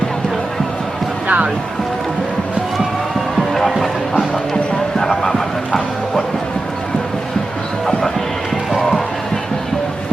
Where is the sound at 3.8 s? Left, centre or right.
Centre.